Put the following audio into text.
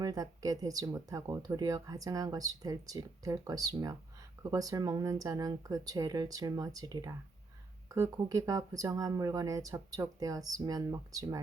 답게 되지 못하고 도리어 가증한 것이 될 것이며 그것을 먹는 자는 그 죄를 짊어지리라. 그 고기가 부정한 물건에 접촉되었으면 먹지.